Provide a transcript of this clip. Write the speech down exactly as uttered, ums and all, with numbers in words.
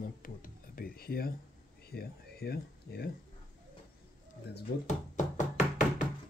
Put a bit here, here, here, yeah, that's good.